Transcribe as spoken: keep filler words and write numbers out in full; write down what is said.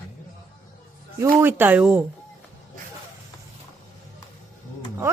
요 있다, 요.